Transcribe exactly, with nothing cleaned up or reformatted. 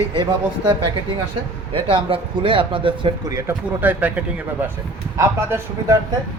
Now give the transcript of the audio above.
এই অবস্থায় প্যাকেটিং আসে, এটা আমরা খুলে আপনাদের সেট করি। এটা পুরোটাই প্যাকেটিং এভাবে আসে আপনাদের সুবিধার্থে।